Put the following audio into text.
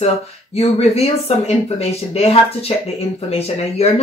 So you reveal some information, they have to check the information, and you're